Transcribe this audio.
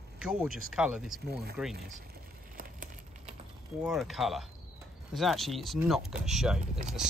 Gorgeous colour this Moorland Green is. What a colour. There's actually, it's not going to show, but there's a